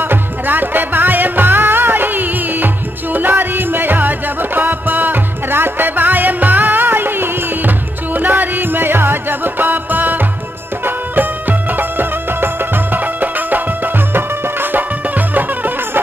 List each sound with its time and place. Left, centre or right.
0.0 s music: right
10.9 s music of bollywood: right